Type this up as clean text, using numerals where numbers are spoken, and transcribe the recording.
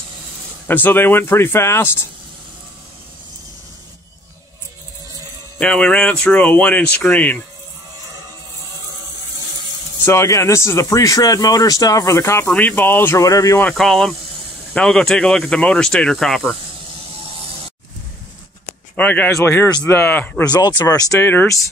And so they went pretty fast. And we ran it through a 1-inch screen. So again, this is the pre-shred motor stuff, or the copper meatballs, or whatever you want to call them. Now we'll go take a look at the motor stator copper. All right, guys, well, here's the results of our stators.